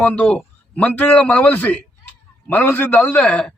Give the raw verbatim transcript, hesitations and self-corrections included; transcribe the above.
ಒಂದು ಮಂತ್ರಿಗಳ ಮನವೊಲಿಸಿ ಮನವೊಲಿಸಿದ್ದಲ್ಲದೆ.